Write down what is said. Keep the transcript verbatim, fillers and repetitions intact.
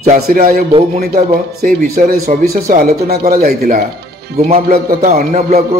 ଚାଷୀର ଆୟ ବହୁଗୁଣିତ ହେବ, ସେ ବିଷୟରେ ସବିଶେଷ ଆଲୋଚନା କରାଯାଇଥିଲା। ଗୁମା ବ୍ଲକ ତଥା ଅନ୍ୟ ବ୍ଲକରୁ।